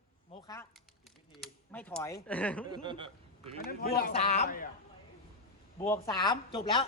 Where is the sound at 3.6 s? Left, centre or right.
Left.